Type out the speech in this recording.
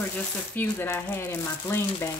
Just a few that I had in my bling bag.